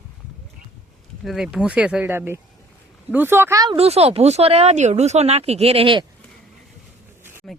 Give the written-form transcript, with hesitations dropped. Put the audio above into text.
ભૂસે સડ્યા બે. ડૂસો ખાવ, ડૂસો, ભૂસો રહેવા દ્યો, ડૂસો નાખી ઘેરે હે. અમે.